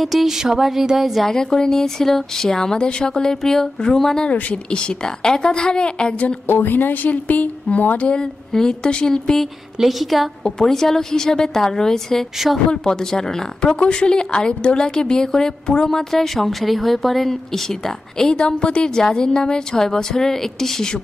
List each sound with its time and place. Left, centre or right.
0.0 s a sound: centre
1.2 s a woman's voice: centre
4.6 s a woman's voice: left
6.4 s speech: left
8.5 s a woman's voice: left
9.8 s a sound: centre
10.4 s a woman's voice: centre
13.7 s a woman's voice: left